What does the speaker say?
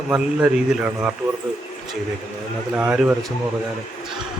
നല്ല രീതിയിലാണ് art work ചെയ്തേക്കുന്നത്. അതിനകത്തിൽ ആര് വരച്ചെന്ന് പറഞ്ഞാലും.